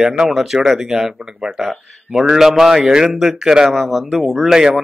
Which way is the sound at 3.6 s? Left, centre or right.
Centre.